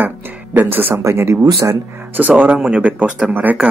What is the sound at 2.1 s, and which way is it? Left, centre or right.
Speech, right.